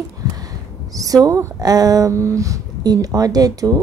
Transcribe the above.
So in order to